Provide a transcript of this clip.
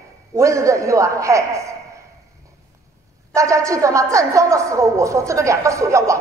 With your hands。大家记得吗？站桩的时候，我说这个两个手要往。